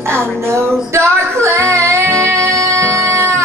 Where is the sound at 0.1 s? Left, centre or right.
Right.